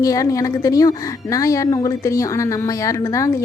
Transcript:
யாருன்னு எனக்கு தெரியும், நான் யாருன்னு உங்களுக்கு தெரியும். ஆனால் நம்ம யாருன்னு தான் அங்கே.